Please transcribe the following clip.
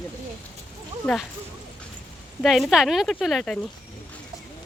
ഇതാ ഇതാ, ഇനി തനുവിനെ കിട്ടൂല കേട്ടോ ഇനി.